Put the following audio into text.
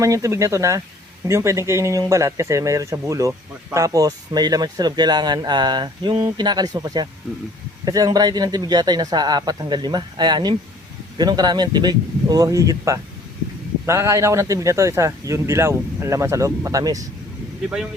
Yung tibig na to na hindi mo pwedeng kainin yung balat kasi mayroon siya bulo. Tapos may laman siya sa loob, kailangan yung kinakalis mo pa siya. Kasi ang variety ng tibig yata ay nasa 4 hanggang 5, ay 6. Ganun karami ang tibig o higit pa. Nakakain ako ng tibig na to, isa, yung dilaw, ang laman sa loob, matamis. Di ba yung